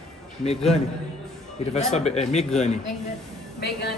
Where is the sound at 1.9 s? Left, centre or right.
Centre.